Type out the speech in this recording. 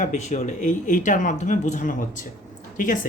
বেশি হলে এইটার মাধ্যমে বোঝানো হচ্ছে, ঠিক আছে।